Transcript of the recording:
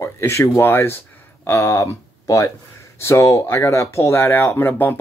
issue wise. But so I gotta pull that out. I'm gonna bump